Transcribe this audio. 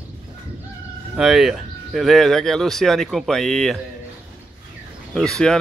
Aí, ó. Beleza, aqui é Luciano e companhia. Luciano.